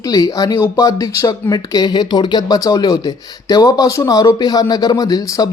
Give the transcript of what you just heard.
आणि उपअधीक्षक मिटके हे थोडक्यात बचावले होते. तेव्हापासून आरोपी हा नगरमधील सब.